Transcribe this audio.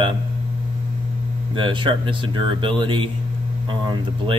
The sharpness and durability on the blade.